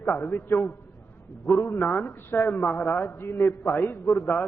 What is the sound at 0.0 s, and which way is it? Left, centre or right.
A man's voice, left.